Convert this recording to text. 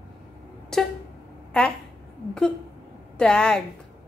T, A, G, tag.